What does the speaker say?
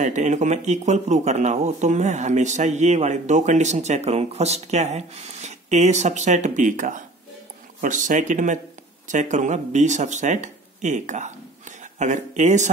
इनको मैं equal prove करना हो तो मैं हमेशा ये वाले दो कंडीशन चेक करूंगा। फर्स्ट क्या है, ए सबसेट बी का, और सेकंड मैं चेक करूंगा बी सबसेट ए का। अगर ए।